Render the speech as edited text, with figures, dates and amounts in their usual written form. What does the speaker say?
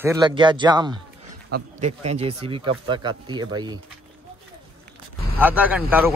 फिर लग गया जाम। अब देखते हैं जेसीबी कब तक आती है भाई। आधा घंटा।